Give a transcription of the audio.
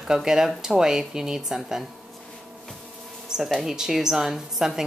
Go get a toy if you need something, so that he chews on something.